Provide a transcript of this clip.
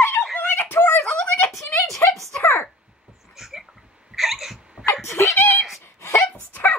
I don't look like a tourist. I look like a teenage hipster. A teenage hipster.